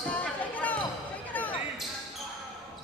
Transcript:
Take it off! Take it off!